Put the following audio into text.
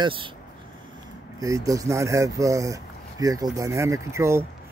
It does not have vehicle dynamic control.